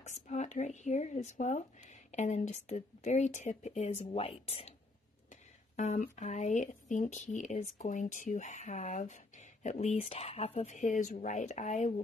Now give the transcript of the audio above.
Spot right here as well, and then just the very tip is white. I think he is going to have at least half of his right eye will